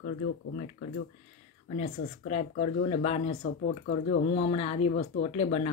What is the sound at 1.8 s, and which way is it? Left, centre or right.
Speech, centre.